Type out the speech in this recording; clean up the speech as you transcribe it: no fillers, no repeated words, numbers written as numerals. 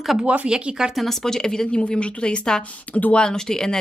Buław, jak i karty na spodzie ewidentnie mówią, że tutaj jest ta dualność tej energii.